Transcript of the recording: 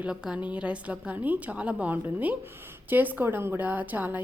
కానీ రైస్లోకి కానీ చాలా బాగుంటుంది. చేసుకోవడం కూడా చాలా.